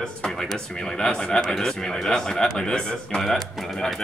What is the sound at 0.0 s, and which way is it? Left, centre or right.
A man's voice, centre.